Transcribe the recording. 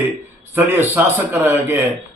ಸ್ಥಳೀಯ ಶಾಸಕರಿಗೆ.